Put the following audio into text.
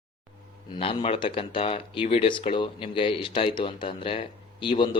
ನಾನು ಮಾಡ್ತಕ್ಕಂಥ ಈ ವಿಡಿಯೋಸ್ಗಳು ನಿಮಗೆ ಇಷ್ಟ ಆಯಿತು ಅಂತ ಅಂದರೆ ಈ ಒಂದು.